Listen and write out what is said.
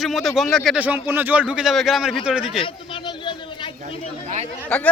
মতো গঙ্গা কেটে সম্পূর্ণ জল ঢুকে যাবে গ্রামের ভিতরের দিকে। কাকা।